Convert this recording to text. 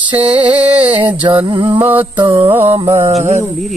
সে জন্ম তোমার।